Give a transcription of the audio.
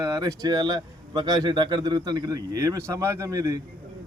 Arrest చేయాలా, ప్రకాష్ రెడ్డి అక్కడ తిరుగుతాడు ఇక్కడ. ఏమి సమాజం ఇది?